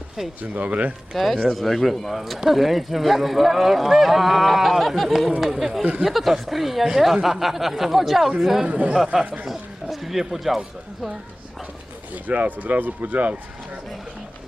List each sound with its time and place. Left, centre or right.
0.4 s speech: right
1.1 s speech: centre
5.8 s speech: right
6.1 s speech: centre
8.6 s speech: right
9.9 s speech: centre
12.1 s speech: right